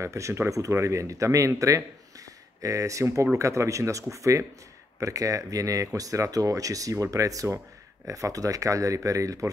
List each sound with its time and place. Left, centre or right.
0.0 s speech: right